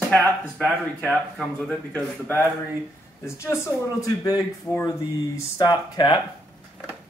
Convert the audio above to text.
Cap, this battery cap comes with it because the battery is just a little too big for the stop cap.